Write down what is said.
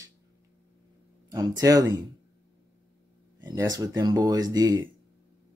I'm telling you. And that's what them boys did.